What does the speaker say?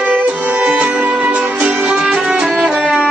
(no speech)